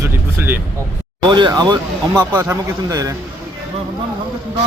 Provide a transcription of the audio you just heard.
무슬림. 아버지, 엄마, 아빠 잘 먹겠습니다, 이래. 감사합니다. 잘 먹겠습니다.